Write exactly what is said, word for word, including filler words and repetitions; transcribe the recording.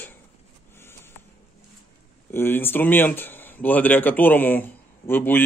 Инструмент, благодаря которому вы будете